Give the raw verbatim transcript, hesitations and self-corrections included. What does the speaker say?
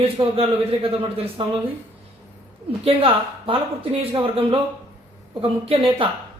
నియోజకవర్గాల్లో వ్యతిరేకత ఉన్నట్టు తెలుస్తా ఉన్నది. ముఖ్యంగా పాలకుర్తి నియోజకవర్గంలో ఒక ముఖ్య నేత.